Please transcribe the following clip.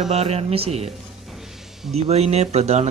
කාර්යභාරයන් මෙසේය. දිවයිනේ ප්‍රධාන.